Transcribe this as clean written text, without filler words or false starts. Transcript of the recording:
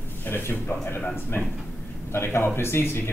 Eller 14 elementsmängd. Utan det kan vara precis vilken